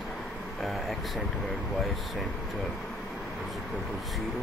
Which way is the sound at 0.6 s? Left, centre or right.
Centre.